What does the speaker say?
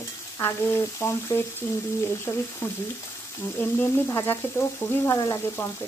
আগে পমফ্রেট, চিংড়ি এইসবই খুঁজি। এমনি এমনি ভাজা খেতেও খুবই ভালো লাগে পমফ্রেট।